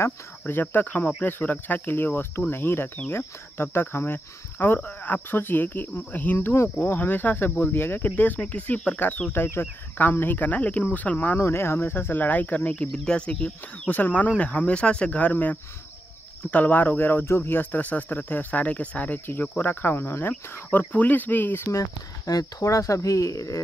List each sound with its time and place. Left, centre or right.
0.5 s speech: left
11.3 s speech: left
22.2 s speech: left